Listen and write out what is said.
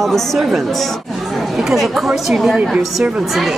All the servants, because of course you needed your servants in the